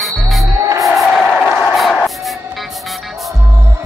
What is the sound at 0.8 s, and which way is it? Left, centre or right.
Music, centre.